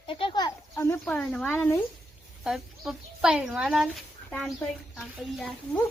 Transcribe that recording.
એટલે અમે પરણવાના નહીં, પરણવાના તાન ભાઈ, તાન ભાઈ યાર. હું.